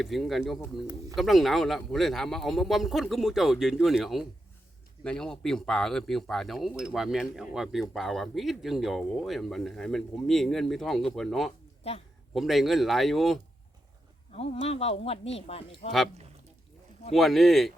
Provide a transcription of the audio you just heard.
ผิงกันอยู่เพราะมันกำลังหนาวละผมเลยถามว่าเอามาบ่มันคนคือหมู่เจ้ายืนอยู่นี่เอาแม่นยังว่าปิ้งปลาเอ้ยปิ้งปลาเนาะโอ้ยว่าแม่นว่าปิ้งปลาว่ามีดยังเดียวโอ้ยมันให้มันผมมีเงินมีทองคือเพิ่นเนาะ จ้ะ ผมได้เงินหลายอยู่ เอามาเว้างวดนี้บาดนี้พ่อ ครับ งวดนี้